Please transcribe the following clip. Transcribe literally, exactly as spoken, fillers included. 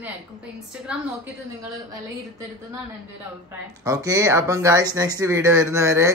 ആയിരിക്കും. ഇപ്പൊ ഇൻസ്റ്റഗ്രാം നോക്കിയിട്ട് നിങ്ങൾ വിലയിരുത്തരുതെന്നാണ് എന്റെ ഒരു അഭിപ്രായം. ഓക്കെ, അപ്പം guys, next video വരുന്നവരെ.